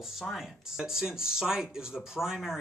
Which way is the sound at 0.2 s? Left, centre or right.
Centre.